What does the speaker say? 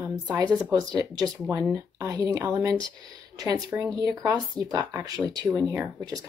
sides as opposed to just one heating element transferring heat across. You've got actually two in here, which is